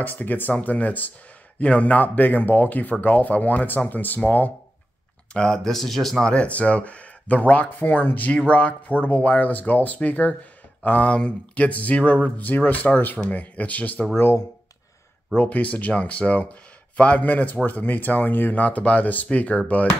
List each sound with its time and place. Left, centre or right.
0.0 s speech: left
5.3 s speech: centre
6.3 s speech: centre
15.3 s speech: left